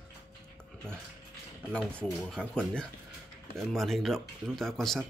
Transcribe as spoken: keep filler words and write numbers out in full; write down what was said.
Đây, lòng phủ kháng khuẩn nhé. Màn hình rộng, chúng ta quan sát.